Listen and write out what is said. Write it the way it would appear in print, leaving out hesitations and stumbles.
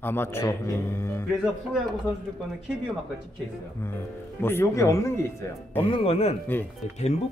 아마추어. 네. 그래서 프로야구 선수들 거는 KBO 마크가 찍혀 있어요. 근데 요게 없는 게 있어요. 없는 거는 Bamboo.